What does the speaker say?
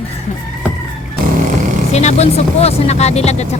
Sina Bunso po, sa nakadilag at